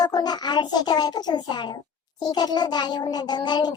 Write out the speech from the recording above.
అరటి చెట్టు వైపు చూశాడు. చీకటిలో దాగి ఉన్న దొంగలని.